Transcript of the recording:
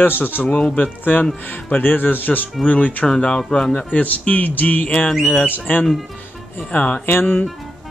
It's a little bit thin, but it has just really turned out. It's EDN, that's N.